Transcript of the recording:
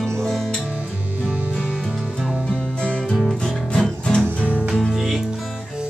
E.